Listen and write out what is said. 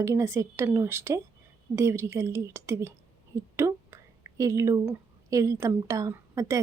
ಬಾಗಿಣ ಸೆಟ್ಟನ್ನು ಅಷ್ಟೇ ದೇವರಿಗೆ ಅಲ್ಲಿ ಇಡ್ತೀವಿ. ಇಟ್ಟು ಎಳ್ಳು, ಎಳ್ಳು ತಮಟ ಮತ್ತು.